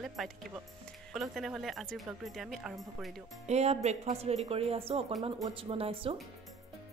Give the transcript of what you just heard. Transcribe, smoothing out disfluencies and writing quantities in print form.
পাই থাকিব। ব'লক তেনেহ'লে আজিৰ ব্লগটো এতিয়া আমি আৰম্ভ কৰি দিওঁ। এয়া ব্ৰেকফাষ্ট ৰেডি কৰি আছোঁ, অকণমান অ'টছ বনাইছোঁ।